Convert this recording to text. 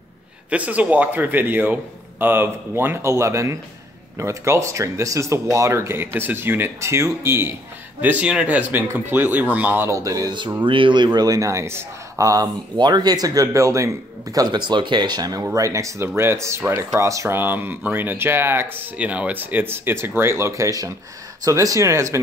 This is a walkthrough video of 111 North Gulfstream. This is the Watergate. This is Unit 2E. This unit has been completely remodeled. It is really, really nice. Watergate's a good building because of its location. I mean, we're right next to the Ritz, right across from Marina Jack's. You know, it's a great location. So this unit has been